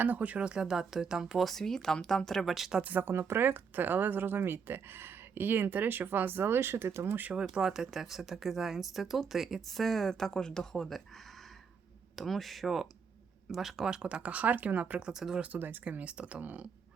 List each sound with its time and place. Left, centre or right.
0.0 s speech: right; by 2.7 s centre
2.8 s speech: right
3.1 s speech: right
7.3 s speech: centre
12.1 s speech: centre
13.9 s speech: right
15.5 s speech: right
15.8 s speech: right